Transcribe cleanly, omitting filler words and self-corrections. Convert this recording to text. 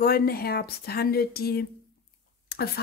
Goldene Herbst handelt die